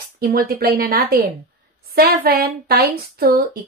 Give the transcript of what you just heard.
I-multiply na natin. 7 times 2.